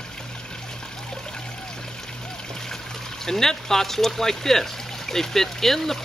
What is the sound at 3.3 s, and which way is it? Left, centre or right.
Speech, centre.